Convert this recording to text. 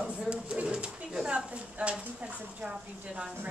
Can you speak about the defensive job you did on